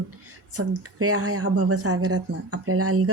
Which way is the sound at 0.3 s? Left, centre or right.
Right.